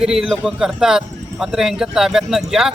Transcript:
लोक करतात, मात्र ह्यांच्या ताब्यातनं ज्या.